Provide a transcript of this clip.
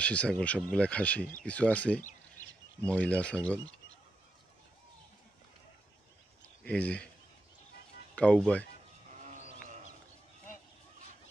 খাসি ছাগল, সবগুলা খাসি, কিছু আছে মহিলা ছাগল। এই যে কাউবয়।